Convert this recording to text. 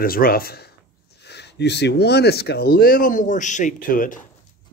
Is rough. You see one that's got a little more shape to it.